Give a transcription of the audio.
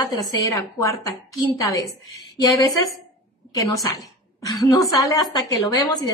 Tercera, cuarta, quinta vez. Y hay veces que no sale. No sale hasta que lo vemos y